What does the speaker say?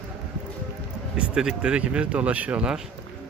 İstedikleri gibi dolaşıyorlar.